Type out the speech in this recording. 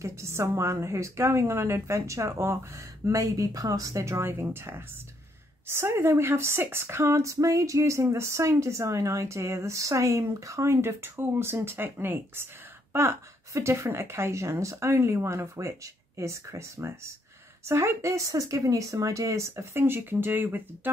Give to someone who's going on an adventure or maybe passed their driving test. So there we have 6 cards made using the same design idea, the same kind of tools and techniques, but for different occasions, only one of which is Christmas. So I hope this has given you some ideas of things you can do with the